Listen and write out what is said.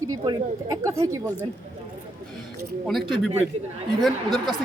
কি বিপরীত, এক কথায় কি বলবেন? অনেকটাই বিপরীত। ইভেন ওদের কাছ।